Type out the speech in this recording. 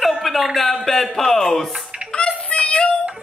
Open on that bedpost. I see you.